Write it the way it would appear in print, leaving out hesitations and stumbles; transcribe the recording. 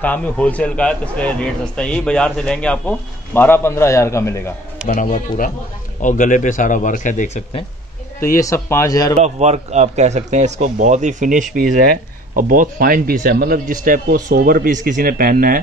काम ही होलसेल का है तो इसलिए रेट सस्ता है। यही बाजार से लेंगे आपको 12-15 हज़ार का मिलेगा, बना हुआ पूरा, और गले पे सारा वर्क है, देख सकते हैं। तो ये सब 5000 ऑफ वर्क आप कह सकते हैं इसको। बहुत ही फिनिश पीस है और बहुत फाइन पीस है, मतलब जिस टाइप को सोबर पीस किसी ने पहनना है।